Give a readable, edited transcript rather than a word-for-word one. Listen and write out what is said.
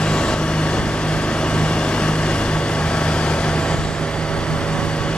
(no speech)